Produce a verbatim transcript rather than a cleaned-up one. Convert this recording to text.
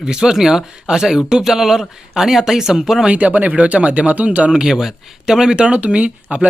विश्वसनीय अशा यूट्यूब चॅनलवर. आणि आता ही संपूर्ण माहिती आपण या व्हिडिओच्या माध्यमातून जाणून घेऊयात. त्यामुळे मित्रांनो, तुम्ही आपल्या.